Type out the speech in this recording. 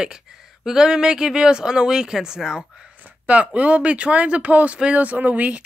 We're going to be making videos on the weekends now. But we will be trying to post videos on the week.